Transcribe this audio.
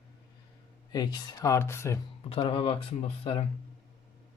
Eksi artısı bu tarafa baksın dostlarım.